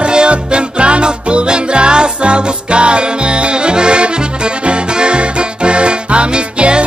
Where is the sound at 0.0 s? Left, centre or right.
Right.